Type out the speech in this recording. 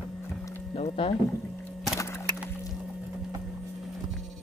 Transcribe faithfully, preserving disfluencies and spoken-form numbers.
Đâu có tới.